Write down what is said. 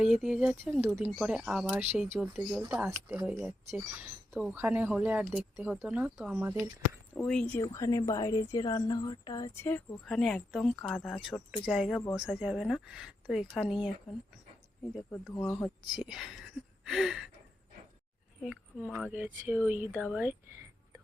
দিয়ে যাচ্ছেন, দুদিন পরে আবার সেই জ্বলতে জ্বলতে আসতে হয়ে যাচ্ছে। তো ওখানে হলে আর দেখতে হতো না। তো আমাদের ওই যে ওখানে বাইরে যে রান্নাঘরটা আছে, ওখানে একদম কাদা, ছোট্ট জায়গা, বসা যাবে না। তো এখানেই এখন এই দেখো ধোঁয়া হচ্ছে। মা গেছে ওই দাবায়। তো।